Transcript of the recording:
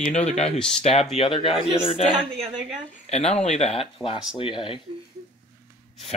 You know the guy who stabbed the other guy the other day? Stabbed the other guy. And not only that, lastly, a